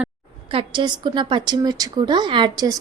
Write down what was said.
Cut చేసుకున్న పచ్చిమిర్చి కూడా యాడ్.